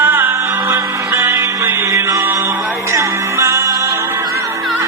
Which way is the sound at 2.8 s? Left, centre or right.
Right.